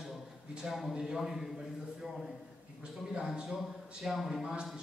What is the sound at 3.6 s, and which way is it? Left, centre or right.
Speech, centre.